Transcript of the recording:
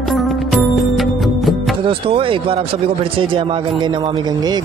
तो दोस्तों एक बार आप सभी को फिर से जय माँ गंगे नमामि गंगे।